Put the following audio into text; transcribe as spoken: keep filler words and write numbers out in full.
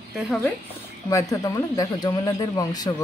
হবে বাধ্যতামূলক। দেখো জমিলাদের বংশ।